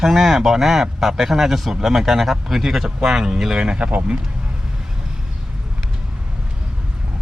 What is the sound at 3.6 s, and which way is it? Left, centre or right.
Speech, right.